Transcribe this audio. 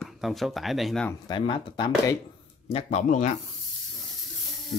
Thông số tải đây không? Tải max là 8 kg, nhắc bổng luôn á.